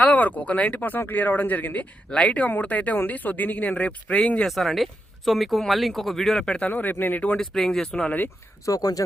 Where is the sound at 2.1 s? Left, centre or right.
Left.